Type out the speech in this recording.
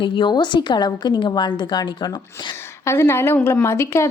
யோசிக்க அளவுக்கு நீங்கள் வாழ்ந்து காணிக்கணும். அதனால உங்களை மதிக்காத.